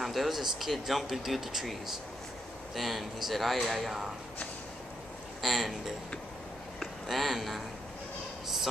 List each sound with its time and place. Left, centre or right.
0.0 s speech: centre
5.4 s speech: centre